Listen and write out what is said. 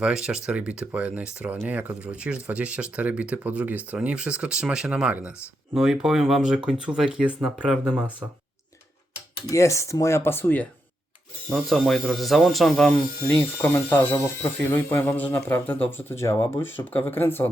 24 bity po jednej stronie, jak odwrócisz, 24 bity po drugiej stronie i wszystko trzyma się na magnes. No i powiem Wam, że końcówek jest naprawdę masa. Jest, moja pasuje. No co, moi drodzy, załączam Wam link w komentarzu albo w profilu i powiem Wam, że naprawdę dobrze to działa, bo już śrubka wykręcona.